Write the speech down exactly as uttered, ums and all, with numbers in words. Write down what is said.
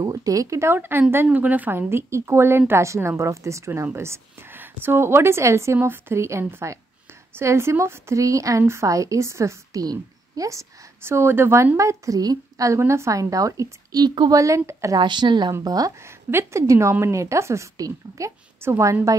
Take it out and then we're going to find the equivalent rational number of these two numbers. So what is L C M of three and five? So L C M of three and five is fifteen. Yes. So the one by three, I'm gonna find out its equivalent rational number with the denominator fifteen. Okay. So one by